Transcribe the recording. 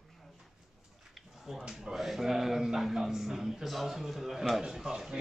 No.